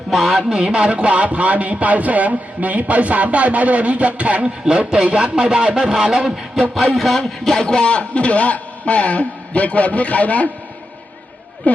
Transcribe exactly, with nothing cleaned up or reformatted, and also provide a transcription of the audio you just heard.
มาหนีมาทางขวาพาหนีไปสองหนีไปสามได้ไหมจังหวะนี้ยังแข็งแล้วเตะยัดไม่ได้ไม่ผ่านแล้วยังไปอีกครั้งใหญ่กว่านี่เหรอแม่ใหญ่กว่าไม่ใช่ใครนะ